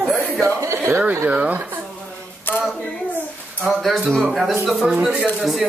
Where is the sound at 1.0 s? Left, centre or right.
Right.